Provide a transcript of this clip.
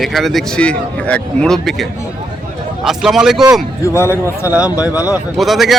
এখানে দেখছি এক মুরব্বিকে। আসসালামু আলাইকুম। জি ওয়ালাইকুম আসসালাম ভাই, ভালো আছেন? কোথা থেকে?